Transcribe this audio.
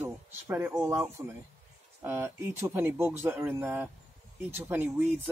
Spread it all out for me. Eat up any bugs that are in there, eat up any weeds.